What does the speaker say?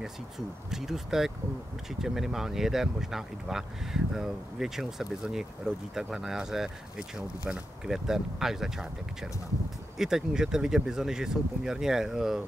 Měsíců přírůstek, určitě minimálně jeden, možná i dva. Většinou se bizoni rodí takhle na jaře, většinou duben, květen až začátek června. I teď můžete vidět bizony, že jsou poměrně